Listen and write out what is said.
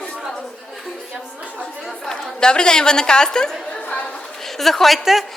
Добрий день, ви на кастинг? Заходьте.